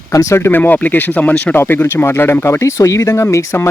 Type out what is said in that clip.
Consult memo application సంబంధించిన topic గురించి మాట్లాడాము కాబట్టి సో ఈ విధంగా మీకు సంబంధించిన.